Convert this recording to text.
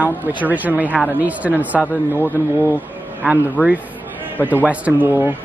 Which originally had an eastern and southern, northern wall and the roof, but the western wall